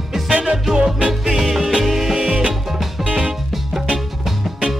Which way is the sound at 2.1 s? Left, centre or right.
Right.